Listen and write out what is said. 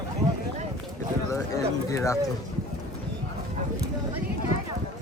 এটা হলো MD Ratul.